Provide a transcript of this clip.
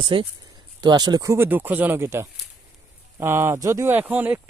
তো আসলে খুবই দুঃখজনক এটা। যদিও এখন একটু।